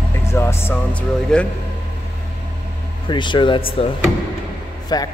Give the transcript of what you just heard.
Exhaust sounds really good. Pretty sure that's the factory.